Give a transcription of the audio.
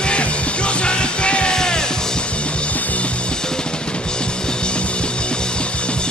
Krossa den.